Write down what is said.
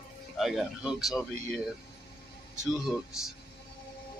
I got hooks over here, two hooks.